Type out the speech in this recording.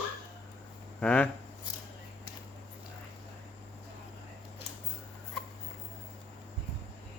ฮะ